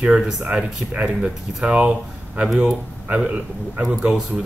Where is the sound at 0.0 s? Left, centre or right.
Centre.